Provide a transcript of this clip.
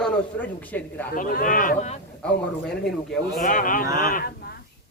સૂરજ ઉગશે દીકરા. આવું મારું મેલડીનું કહેવું છે.